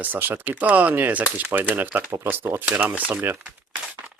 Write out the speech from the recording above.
Saszetki. To nie jest jakiś pojedynek, tak po prostu otwieramy sobie.